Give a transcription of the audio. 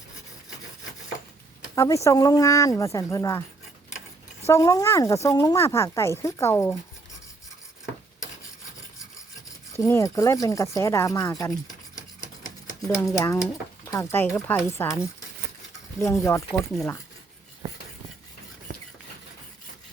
เอาไปส่งโรงงานว่าซั่นเพิ่นว่า ส่งโรงงานก็ส่งลงมาภาคใต้คือเก่า ทีนี้ก็เลยเป็นกระแสดราม่ากัน เรื่องยางภาคใต้กับภาคอีสาน เรื่องหยอดกรดนี่ล่ะ